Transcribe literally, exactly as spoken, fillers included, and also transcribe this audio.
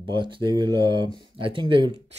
But they will, uh, I think they will.